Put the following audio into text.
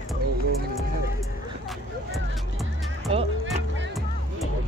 Oh.